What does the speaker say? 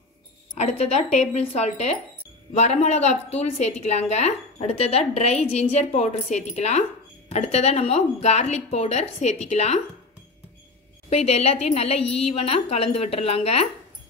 அடுத்ததாக table salt, வரமிளகா தூள் சேர்த்திக்கலாங்க. அடுத்ததாக try ginger powder சேர்த்திக்கலாம். அடுத்ததாக நம்ம கார்லிக் பவுடர் சேர்த்திக்கலாம். இப்போ இது எல்லாத்தையும் நல்லா ஈவனாக கலந்து விட்டுறலாங்க.